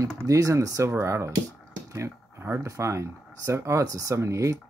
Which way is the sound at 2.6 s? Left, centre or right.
Right.